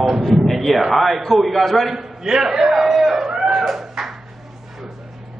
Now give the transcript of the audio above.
And yeah, all right, cool. You guys ready? Yeah.